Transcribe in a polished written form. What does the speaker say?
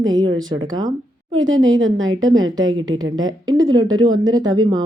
നെയ്യ് ഒഴിച്ചു കൊടുക്കാം. ഇപ്പോഴത്തെ നെയ്യ് നന്നായിട്ട് മെൽറ്റായി കിട്ടിയിട്ടുണ്ട്. ഇനി ഇതിലോട്ടൊരു 1.5 തവി മാവ്.